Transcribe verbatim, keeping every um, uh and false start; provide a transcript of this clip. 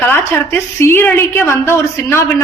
கலாச்சாரத்தை சீரழிக்க வந்த ஒரு சின்ன.